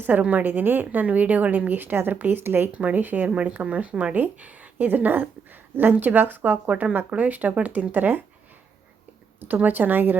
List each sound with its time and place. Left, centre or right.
0.2 s a woman's voice: right
0.4 s a woman's voice: right
2.7 s a woman's voice: right
3.2 s a woman's voice: right
9.4 s a woman's voice: right